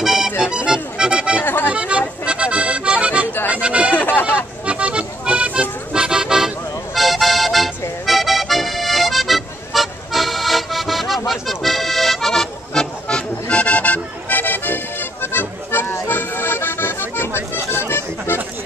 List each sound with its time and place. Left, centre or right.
0.0 s music: centre
1.4 s accordion: left
1.7 s accordion: right
3.5 s a sound: right
3.9 s a sound: left
4.6 s accordion: right
5.9 s music: centre
7.0 s music: centre
8.1 s accordion: centre; by 18.4 s left